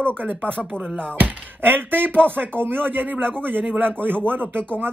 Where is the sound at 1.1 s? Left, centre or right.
Right.